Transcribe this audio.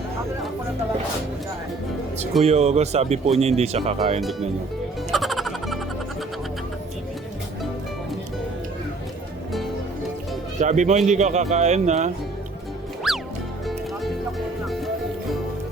Si Kuya Ogo, sabi po niya hindi siya kakain. Tignan niyo. Sabi mo hindi ka kakain, ha?